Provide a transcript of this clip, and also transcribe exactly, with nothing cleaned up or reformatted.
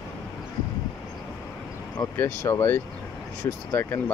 ওকে, সবাই সুস্থ থাকেন।